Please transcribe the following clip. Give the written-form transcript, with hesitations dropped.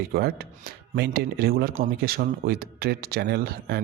Required. Maintain regular communication with trade channel and.